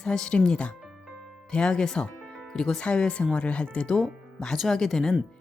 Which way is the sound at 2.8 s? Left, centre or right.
Left.